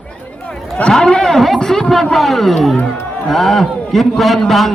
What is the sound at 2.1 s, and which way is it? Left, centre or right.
A man's voice, centre.